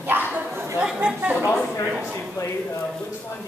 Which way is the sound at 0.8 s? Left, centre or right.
Centre.